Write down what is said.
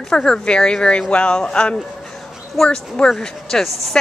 For her very, very well. We're just